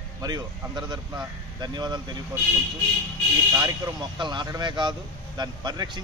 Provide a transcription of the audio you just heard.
మరియు అందరి తరపున ధన్యవాదాలు తెలియపరుచుకుంటూ, ఈ కార్యక్రమం మొక్కలు నాటడమే కాదు, దాన్ని పరిరక్షించ.